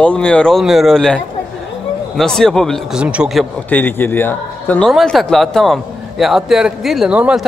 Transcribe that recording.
Olmuyor, olmuyor öyle. Nasıl yapabilir? Kızım çok tehlikeli ya. Sen normal takla at, tamam. Ya atlayarak değil de normal.